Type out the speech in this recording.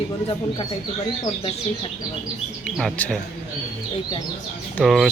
জীবনযাপন কাটাইতে পারি, পর্দার সহিত থাকতে পারি। আচ্ছা। এইটাই। তো।